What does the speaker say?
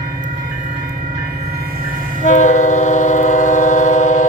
(no speech)